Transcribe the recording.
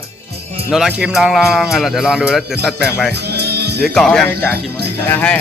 โนลองชิมลองลองลองอ่ะเดี๋ยวลองดูแล้วเดี๋ยวตัดแปลงไปเดี๋ยวกรอบยัง จ่าชิม ให้